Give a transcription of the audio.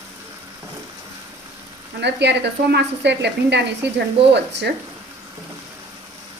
અને અત્યારે તો ચોમાસું છે એટલે ભીંડાની સિઝન બહુ જ છે.